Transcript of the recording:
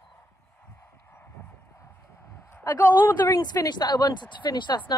I got all the rings finished that I wanted to finish last night.